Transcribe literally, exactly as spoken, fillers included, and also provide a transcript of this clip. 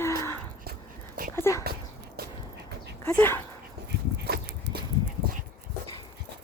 가자. 가자.